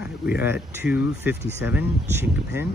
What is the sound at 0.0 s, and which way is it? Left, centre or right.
Speech, centre.